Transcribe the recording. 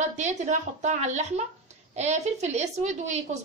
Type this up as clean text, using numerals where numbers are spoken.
ديت اللي أنا هحطها على اللحمة، فلفل أسود وكزبره.